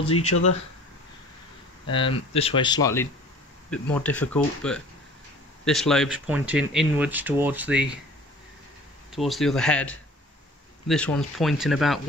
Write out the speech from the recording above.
Each other. This way slightly a bit more difficult, but this lobe's pointing inwards towards the other head. This one's pointing about